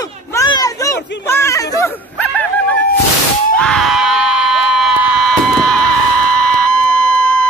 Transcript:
Mais um! Mais um!